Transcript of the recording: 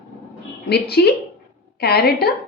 మిర్చి, క్యారెట్.